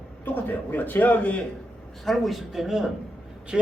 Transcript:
똑같아요. 우리가 제약에 살고 있을 때는.